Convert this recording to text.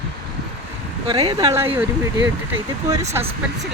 കുറേ നാളായി ഒരു വീഡിയോ ഇട്ടിട്ട് ഇതിപ്പോൾ ഒരു സസ്പെൻസിൽ.